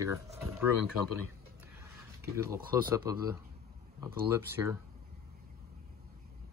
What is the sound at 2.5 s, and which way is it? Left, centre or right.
Speech, centre.